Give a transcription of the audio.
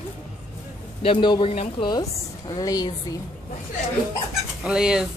Them don't bring them clothes. Lazy. Lazy.